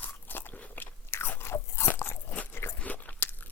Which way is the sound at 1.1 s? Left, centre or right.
Left.